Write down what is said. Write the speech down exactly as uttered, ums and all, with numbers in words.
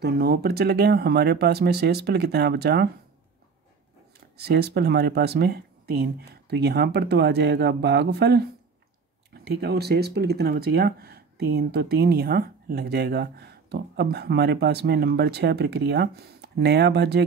तो नौ पर चला गया। हमारे पास में शेषफल कितना बचा, शेषफल हमारे पास में तीन, तो यहाँ पर तो आ जाएगा भागफल, ठीक है, और शेषफल कितना बच गया तीन, तो तीन यहाँ लग जाएगा। तो अब हमारे पास में नंबर छः प्रक्रिया, नया भाज्य।